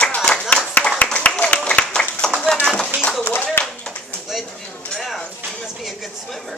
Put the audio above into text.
Nice long pool. You went underneath the water. I'm glad you didn't drown. You must be a good swimmer.